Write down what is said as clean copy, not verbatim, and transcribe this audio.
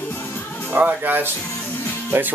Alright guys, thanks for